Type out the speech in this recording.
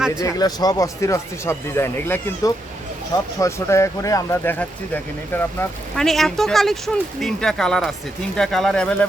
এই যে এগুলা সব অস্থির অস্থির সব ডিজাইন, এগুলা কিন্তু সব 600 টাকা করে আমরা দেখাচ্ছি। দেখেন এটার আপনার মানে এত কালেকশন, তিনটা কালার আছে, তিনটা কালার অ্যাভেলেবল।